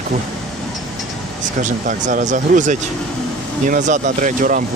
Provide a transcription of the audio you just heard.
Скажімо так, зараз загрузить і назад на третю рампу.